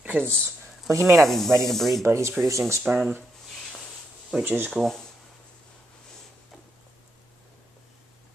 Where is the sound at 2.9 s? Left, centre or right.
Right.